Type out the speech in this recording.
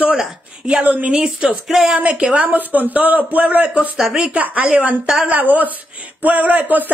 Y a los ministros, créame que vamos con todo, pueblo de Costa Rica, a levantar la voz. Pueblo de Costa